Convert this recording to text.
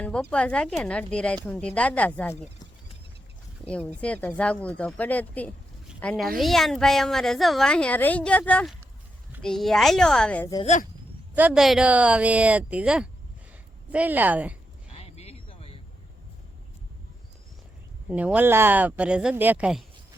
બપ્પા જાગે ને અડધી રાત સુધી દાદા જાગે, એવું છે. તો જાગવું તો પડે જ તી. અને વિયાનભાઈ અમારે જો વાહ્યા રહી ગયો તો એ હાલ્યો આવે છે, જો ચદડો આવે તી, જો જઈલા આવે. ને ઓલા પરે જો દેખાય.